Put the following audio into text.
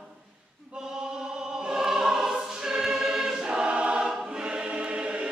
Bo z krzyża.